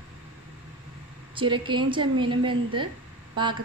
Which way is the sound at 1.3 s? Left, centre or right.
Centre.